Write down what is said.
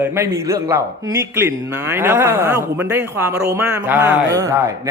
ไม่มีเรื่องเล่า นี่กลิ่นไม้นะป้าโอ้โหมันได้ความอโรมา ใช่ มากๆเลย ใช่